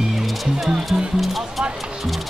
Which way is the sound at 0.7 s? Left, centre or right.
Right.